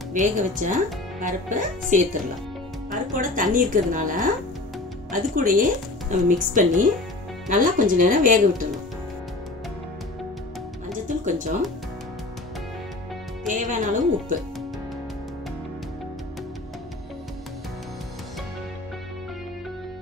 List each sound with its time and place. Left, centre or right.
0.1 s speech: centre
10.9 s music: centre
13.5 s speech: centre